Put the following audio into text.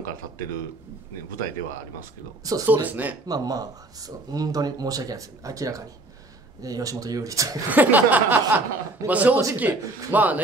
から立ってる、ね、舞台ではありますけど。そうですね。まあまあ、本当に申し訳ないです。明らかに。吉本有利という。まあ正直、まあね。